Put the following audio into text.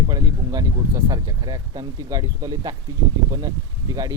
पळाली भुंगानी गोडचा सर्जा. खऱ्या अर्थानं ती गाडीसुद्धा लई ताकदीची होती, पण ती गाडी.